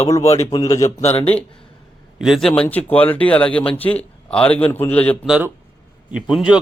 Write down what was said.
Double body పుంజుగా చెప్తున్నారండి. ఇదైతే మంచి క్వాలిటీ, అలాగే మంచి ఆరోగ్యమైన పుంజుగా చెప్తున్నారు. ఈ పుంజు.